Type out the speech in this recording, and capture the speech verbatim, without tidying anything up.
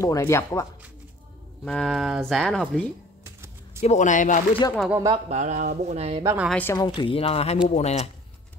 Bộ này đẹp các bạn, mà giá nó hợp lý. Cái bộ này mà bữa trước mà có bác bảo là bộ này bác nào hay xem phong thủy là hay mua bộ này này.